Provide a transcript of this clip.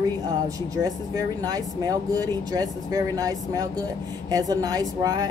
She dresses very nice, smell good. He dresses very nice, smell good, has a nice ride.